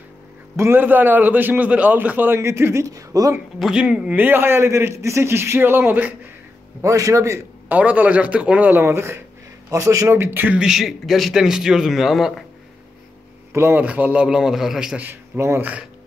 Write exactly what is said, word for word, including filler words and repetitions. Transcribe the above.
Bunları da hani arkadaşımızdır aldık falan getirdik. Oğlum bugün neyi hayal ederek gittiysek hiçbir şey alamadık. Ama şuna bir avrat alacaktık, onu da alamadık. Aslında şuna bir tül dişi gerçekten istiyordum ya ama bulamadık, vallahi bulamadık arkadaşlar. Bulamadık.